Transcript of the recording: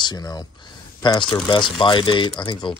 You know, past their best buy date. I think they'll